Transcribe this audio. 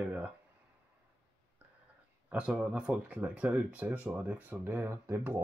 Alltså när folk klär ut sig och så, det är bra.